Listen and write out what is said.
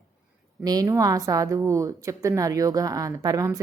నేను ఆ సాధువు చెప్తున్నారు యోగా పరమహంస.